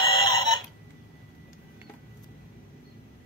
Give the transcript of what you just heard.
(no speech)